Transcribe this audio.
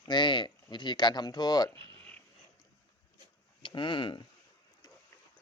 นี่วิธีการทำโทษ